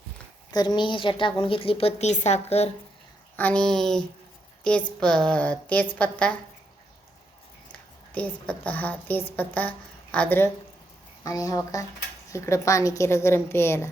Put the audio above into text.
तर मी ह्याच्यात टाकून घेतली पत्ती, साखर आणि तेजपत्ता, हा तेजपत्ता, अद्रक आणि हवा का इकडं पाणी केलं गरम प्यायला.